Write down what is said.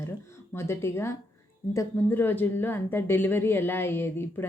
మొదటిగా ఇంతకుముందు రోజుల్లో అంతా డెలివరీ ఎలా అయ్యేది, ఇప్పుడు.